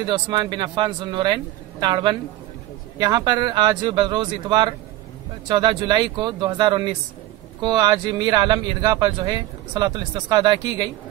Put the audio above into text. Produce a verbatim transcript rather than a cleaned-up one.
उस्मान बिन अफ़ान ज़ुन्नूरैन ताड़बन। यहाँ पर आज बरोज़ इतवार चौदह जुलाई को दो हज़ार उन्नीस को आज मीर आलम ईदगाह पर जो है सलातुल इस्तिस्क़ा अदा की गई।